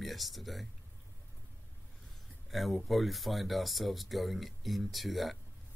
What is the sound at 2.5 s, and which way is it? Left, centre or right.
Speech, centre.